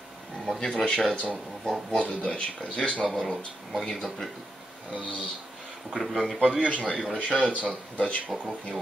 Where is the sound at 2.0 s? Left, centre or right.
Left.